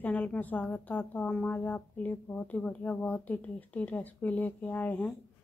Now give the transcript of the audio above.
Channel में स्वागत है। तो हम आज आपके लिए बहुत ही बढ़िया, बहुत ही टेस्टी रेसिपी लेके आए हैं।